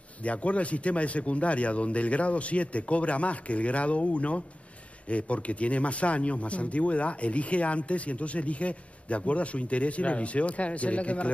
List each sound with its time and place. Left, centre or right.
0.2 s speech: left